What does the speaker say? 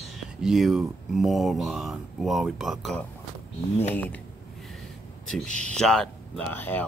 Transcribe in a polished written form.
You moron, Warby Parker, need to shut the hell.